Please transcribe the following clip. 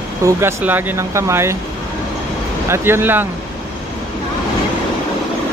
Hugas lagi ng kamay. At yun lang.